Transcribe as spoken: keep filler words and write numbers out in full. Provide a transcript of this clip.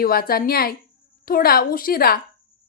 देवाचा न्याय थोडा उशिरा.